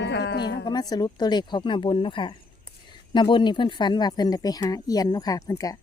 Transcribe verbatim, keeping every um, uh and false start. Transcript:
คลิปนี้เขาก็มาสรุปตัวเลขของนาบนเนาะค่ะ นาบนนี่เพิ่นฝันว่าเพิ่นได้ไปหาเอียนเนาะค่ะ เพิ่นกะ